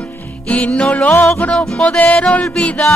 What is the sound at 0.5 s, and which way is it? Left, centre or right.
Music, left.